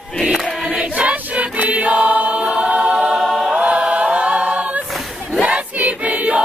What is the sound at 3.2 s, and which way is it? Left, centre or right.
Choir, centre.